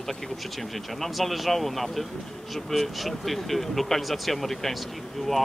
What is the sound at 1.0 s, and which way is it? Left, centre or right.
Speech, centre.